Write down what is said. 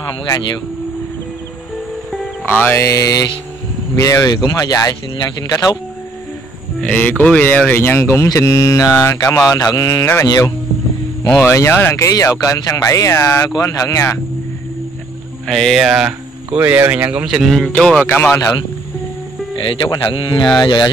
Không có ra nhiều. Rồi video thì cũng hơi dài, xin Nhân xin kết thúc. Thì cuối video thì Nhân cũng xin cảm ơn Thuận rất là nhiều. Mọi người nhớ đăng ký vào kênh Săn Bẫy của anh Thuận nha. Thì cuối video thì Nhân cũng xin chú cảm ơn Thuận. Thì chúc anh Thuận dồi dào.